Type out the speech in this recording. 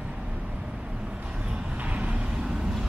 (no speech)